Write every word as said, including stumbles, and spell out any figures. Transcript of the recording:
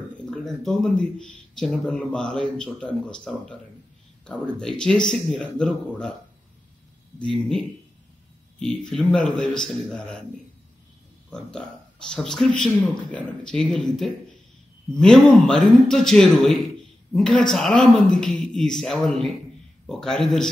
ఎందుకంటే ఎంతోమంది చిన్నపిల్లలు మా ఆలయం చూడటానికి వస్తూ ఉంటారండి. కాబట్టి దయచేసి మీరందరూ కూడా దీన్ని, ఈ ఫిలింనగర్ దైవ సన్నిధానాన్ని కొంత సబ్స్క్రిప్షన్లోకి కనుక చేయగలిగితే మేము మరింత చేరువై ఇంకా చాలామందికి ఈ సేవల్ని ఒక కార్యదర్శి.